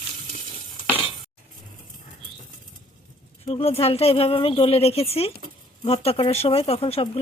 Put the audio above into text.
শুকনো ঝালটা এভাবে আমি ডলে রেখেছি, ভর্তা করার সময় তখন সবগুলো।